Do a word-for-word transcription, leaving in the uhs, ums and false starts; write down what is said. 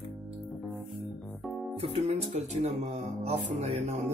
Fifteen minutes கழிச்சு நம்ம of பண்ண எண்ணெய் வந்து.